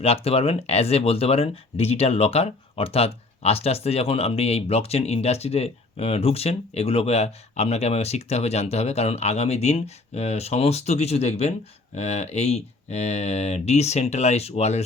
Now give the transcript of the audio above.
রাখতে পারবেন, as a বলতে পারেন ডিজিটাল লকার। অর্থাৎ আস্তে আস্তে যখন আপনি এই ব্লকচেন ইন্ডাস্ট্রিতে ঢুকছেন, এগুলোকে আপনাকে আমাকে শিখতে হবে, জানতে হবে, কারণ আগামী দিন সমস্ত কিছু দেখবেন এই ডিসেন্ট্রালাইজড ওয়ালেট।